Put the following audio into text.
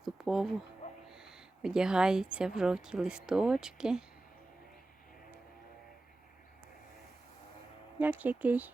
Поступово одягається в жовті листочки. Як який.